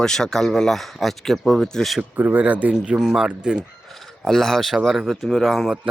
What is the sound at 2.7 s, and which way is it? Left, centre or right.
Speech, centre.